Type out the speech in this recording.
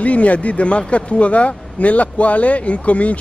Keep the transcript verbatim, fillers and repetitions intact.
Linea di demarcatura nella quale incomincia.